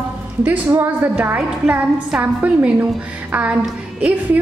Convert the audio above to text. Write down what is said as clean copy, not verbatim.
This was the diet plan sample menu, and if you